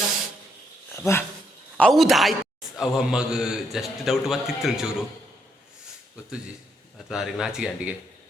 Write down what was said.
ಅಬ್ಬಾ, ಹೌದಾ? ಅವು ಅಮ್ಮಗ ಜಸ್ಟ್ ಡೌಟ್ ಬತ್ತಿತ್ತು ಒಂಚೂರು, ಗೊತ್ತುಜಿ. ಅಥವಾ ಆರಿಗೆ ನಾಚಿಕೆ ಅಂಡಿಗೆ.